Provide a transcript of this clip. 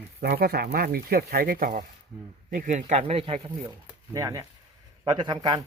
เราก็สามารถมีเชือกใช้ได้ต่อ นี่คือการไม่ได้ใช้ครั้งเดียวเนี่ยเราจะทำการ